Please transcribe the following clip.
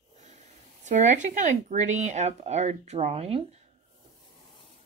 So we're actually kind of gridding up our drawing.